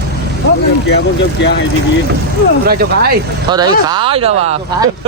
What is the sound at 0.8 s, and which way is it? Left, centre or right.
Speech, left.